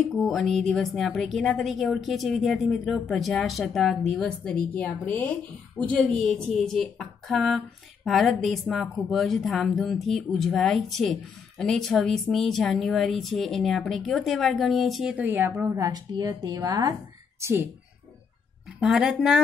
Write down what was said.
અને એ દિવસને આપણે કેના તરીકે ઓળખીએ છીએ, વિદ્યાર્થી મિત્રો? પ્રજાસત્તાક દિવસ તરીકે આપણે ઉજવીએ છીએ, જે આખા ભારત દેશમાં ખૂબ જ ધામધૂમથી ઉજવાય છે. અને 26મી જાન્યુઆરી છે એને આપણે કયો તહેવાર ગણીએ છીએ? તો એ આપણો રાષ્ટ્રીય તહેવાર છે. ભારતના